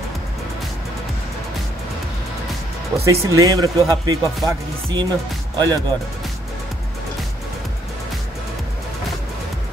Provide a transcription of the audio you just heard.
Vocês se lembram que eu rapei com a faca aqui em cima? Olha agora.